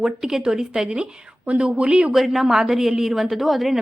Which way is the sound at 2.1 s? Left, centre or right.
Centre.